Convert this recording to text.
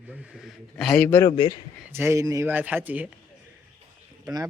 હા, એ બરોબર, જયની વાત સાચી છે, પણ.